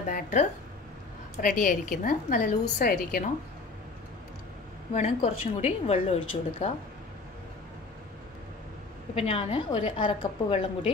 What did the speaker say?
Batter ready ആയിരിക്കുന്നത്. നല്ല ലൂസായിരിക്കണം. വേണമെങ്കിൽ കുറച്ചും കൂടി വെള്ളം ഒഴിച്ചു കൊടുക്കുക. ഇപ്പം ഞാൻ ഒരു അര കപ്പ് വെള്ളം കൂടി.